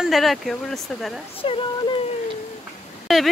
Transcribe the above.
Dere akıyor. Burası da dere. Şelale.